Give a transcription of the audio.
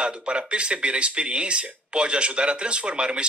Para perceber a experiência pode ajudar a transformar uma